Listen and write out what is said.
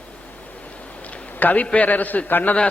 கவிப்பேரரசு.